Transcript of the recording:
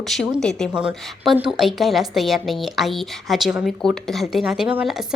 शिवून देते म्हणून, पण तू ऐकायलाच तयार नाही आहे. आई, हा जेव्हा मी कोट घालते ना तेव्हा मला असं